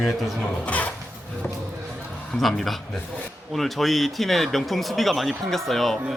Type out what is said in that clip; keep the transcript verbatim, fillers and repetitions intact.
중요했던 순간 같아요. 감사합니다. 네. 오늘 저희 팀의 명품 수비가 많이 생겼어요.